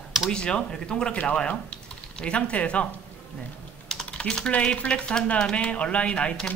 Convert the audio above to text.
보이시죠? 이렇게 동그랗게 나와요. 자, 이 상태에서 네, display flex 한 다음에 align item.